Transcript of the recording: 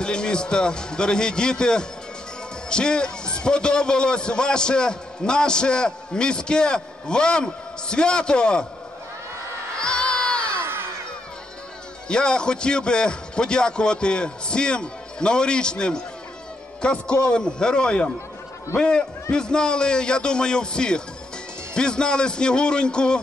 Міста, дорогі діти, чи сподобалось ваше наше міське вам свято? Я хотів би подякувати всім новорічним казковим героям. Ви пізнали, я думаю, всіх. Пізнали Снігуроньку.